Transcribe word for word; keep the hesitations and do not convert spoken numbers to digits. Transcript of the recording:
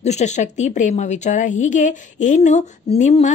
ದುಷ್ಟಶಕ್ತಿ, ಪ್ರೇಮ ವಿಚಾರ, ಹೀಗೆ ಏನು ನಿಮ್ಮ.